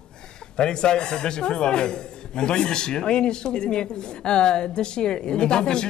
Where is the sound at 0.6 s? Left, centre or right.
Left.